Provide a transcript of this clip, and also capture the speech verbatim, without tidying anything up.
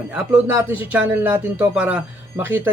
Upload natin sa channel natin to para makita.